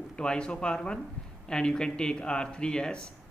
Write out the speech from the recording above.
twice of R1, and you can take R3 as